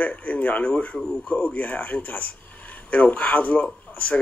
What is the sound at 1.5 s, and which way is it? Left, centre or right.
Speech, left.